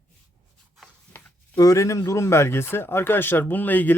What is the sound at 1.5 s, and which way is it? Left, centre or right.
Speech, left.